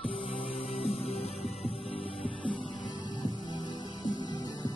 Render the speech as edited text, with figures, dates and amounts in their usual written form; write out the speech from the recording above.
(no speech)